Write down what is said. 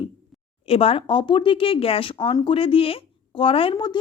এবার অপরদিকে gas on করে দিয়ে কড়াইয়ের মধ্যে।